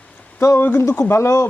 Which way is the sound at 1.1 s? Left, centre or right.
Left.